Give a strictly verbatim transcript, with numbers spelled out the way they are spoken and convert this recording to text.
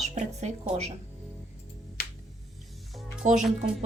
Шприци кожен. Кожен компонент.